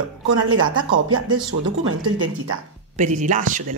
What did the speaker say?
con allegata copia del suo documento d'identità. Per il rilascio della